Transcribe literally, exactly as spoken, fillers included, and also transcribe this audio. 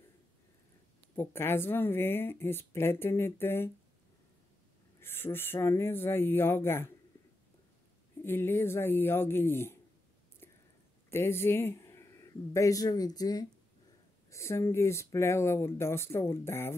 Показвам ви изплетените шушони за йога или за йогини. Тези бежовите съм ги изплела от доста отдавна.